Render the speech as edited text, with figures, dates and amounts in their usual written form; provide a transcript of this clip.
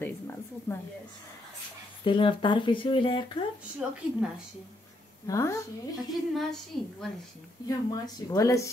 يسمع صوتنا. ستيلا بتعرفي شو العقاب؟ شو أكيد ماشي. ها؟ أكيد ماشي ولا شيء. يا ماشي. ولا.